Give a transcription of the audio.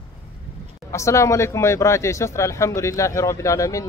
Ассаламу алейкум, мои братья и сестры, альхамдулиллахи раббил аламин.